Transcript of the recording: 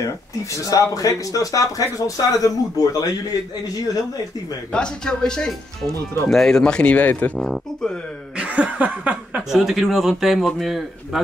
De stapel gek is ontstaan uit een moodboard. Alleen jullie energie is heel negatief, merk ik. Waar zit jouw wc? Onder de trap. Nee, dat mag je niet weten. Poepen. Zullen we het een keer doen over een thema wat meer buiten